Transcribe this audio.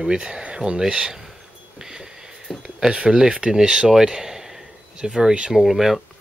With on this. As for lifting this side, it's a very small amount.